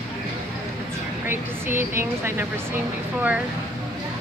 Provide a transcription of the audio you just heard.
It's great to see things I've never seen before.